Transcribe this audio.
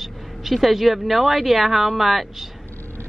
She says, you have no idea how much.